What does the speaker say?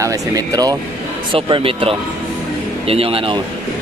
May si Metro, Super Metro. Yun yung ano.